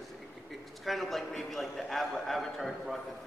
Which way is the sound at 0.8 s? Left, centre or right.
Centre.